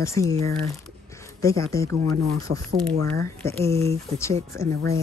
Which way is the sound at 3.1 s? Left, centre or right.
Centre.